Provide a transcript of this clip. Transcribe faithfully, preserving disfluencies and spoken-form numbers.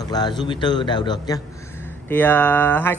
Hoặc là Jupiter đều được nhé. Thì uh, hai.